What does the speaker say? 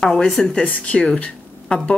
Oh, isn't this cute? A book.